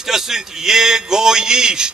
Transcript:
Ăștia sunt egoiști.